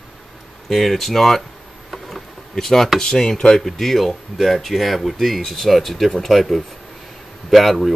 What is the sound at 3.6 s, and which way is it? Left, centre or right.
Speech, centre.